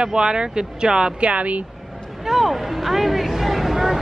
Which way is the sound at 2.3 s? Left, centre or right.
Centre.